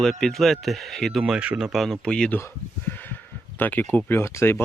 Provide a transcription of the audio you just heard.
Підлити і думаю, що напевно поїду так і куплю цей.